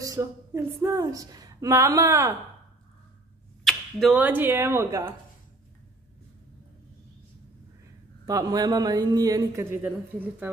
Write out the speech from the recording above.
Jel znaš? Mama! Dođi, evo ga. Pa moja mama nije nikad vidjela Filipa.